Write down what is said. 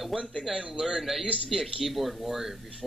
One thing I learned, I used to be a keyboard warrior before.